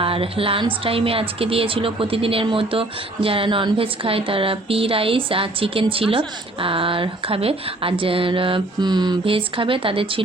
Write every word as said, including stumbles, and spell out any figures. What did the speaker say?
আর lunch টাইমে আজকে দিয়েছিল প্রতিদিনের মতো, যারা ননভেজ খায় তারা পি রাইস আর চিকেন ছিল আর খাবে, আর যারা ভেজ খাবে তাদের ছিল।